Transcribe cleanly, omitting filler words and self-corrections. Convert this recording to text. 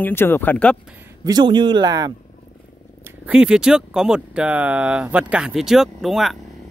Những trường hợp khẩn cấp, ví dụ như là khi phía trước có một vật cản phía trước, đúng không ạ?